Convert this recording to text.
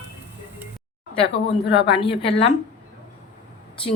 দেখো বন্ধুরা, বানিয়ে ফেললাম।